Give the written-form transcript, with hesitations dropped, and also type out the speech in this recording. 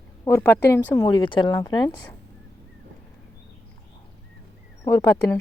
ஒரு 10 நிமிஷம் மூடி வச்சிடலாம் ஃப்ரெண்ட்ஸ். ஒரு 10 நிமிஷம்.